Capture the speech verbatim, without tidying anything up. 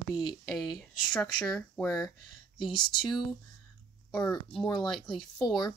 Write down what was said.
Be a structure where these two, or more likely four,